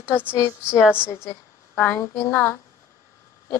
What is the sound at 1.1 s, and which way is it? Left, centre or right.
Speech, left.